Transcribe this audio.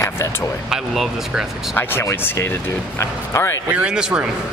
Have that toy. I love this graphics. I can't wait to skate it, dude. All right. We are in this room.